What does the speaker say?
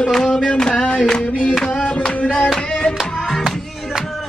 보면 마음이 더 불안해.